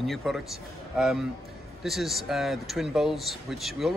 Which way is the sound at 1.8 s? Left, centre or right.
Centre.